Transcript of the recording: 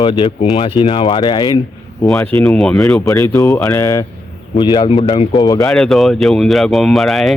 જે કુંવાસીના વારે આવીને કુંવાસીનું મોમેરું ભર્યું હતું અને ગુજરાતમાં ડંકો વગાડ્યો હતો જે ઉંદરા ગામવાળાએ.